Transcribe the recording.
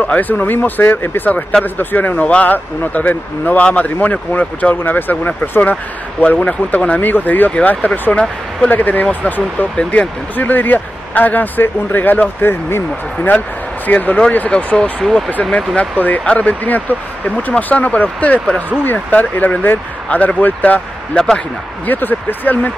A veces uno mismo se empieza a restar de situaciones, uno tal vez no va a matrimonios, como uno ha escuchado alguna vez a algunas personas, o a alguna junta con amigos, debido a que va esta persona con la que tenemos un asunto pendiente. Entonces yo le diría, háganse un regalo a ustedes mismos. Al final, si el dolor ya se causó, si hubo especialmente un acto de arrepentimiento, es mucho más sano para ustedes, para su bienestar, el aprender a dar vuelta la página. Y esto es especialmente